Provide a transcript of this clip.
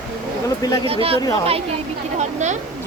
এগুলো বিলাগির ভিতরই হয়। পাইকারি বিক্রি হন না?